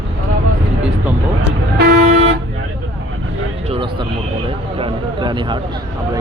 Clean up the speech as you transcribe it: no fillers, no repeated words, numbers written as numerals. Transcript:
স্মৃতিস্তম্ভ, চৌরাস্তার মোড় বলে কেরানীহাট। আমরা।